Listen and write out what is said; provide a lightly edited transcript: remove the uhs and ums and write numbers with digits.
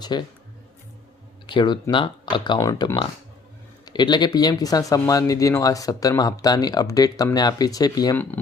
છે ખેડૂતના અકાઉન્ટમાં. એટલે કે પીએમ કિસાન સન્માન નિધિનો આ 17મા હપ્તાની અપડેટ તમને આપી છે. પીએમ.